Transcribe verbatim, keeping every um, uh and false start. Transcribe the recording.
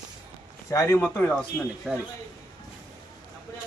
శారీ మొత్తం ఇలా వస్తుందండి శారీ.